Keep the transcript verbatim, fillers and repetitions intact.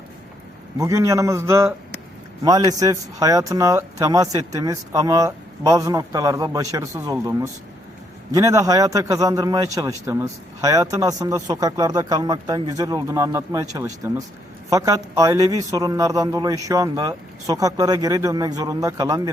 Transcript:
Bugün yanımızda maalesef hayatına temas ettiğimiz ama bazı noktalarda başarısız olduğumuz, yine de hayata kazandırmaya çalıştığımız, hayatın aslında sokaklarda kalmaktan güzel olduğunu anlatmaya çalıştığımız, fakat ailevi sorunlardan dolayı şu anda sokaklara geri dönmek zorunda kalan bir